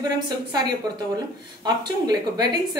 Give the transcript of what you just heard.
Kanchipuram silk சாரியை பொறுத்தவரையிலும் up to உங்களுக்கு வெட்டிங்.